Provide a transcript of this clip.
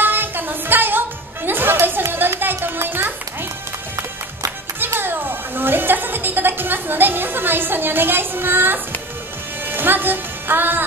演歌のスカイを皆様と一緒に踊りたいと思います。はい、一部をレクチャーさせていただきますので、皆様一緒にお願いします。まず、